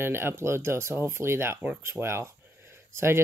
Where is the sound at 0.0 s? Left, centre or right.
Right.